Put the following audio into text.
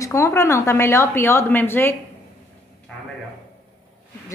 Compra ou não? Tá melhor, pior, do mesmo jeito? Tá melhor.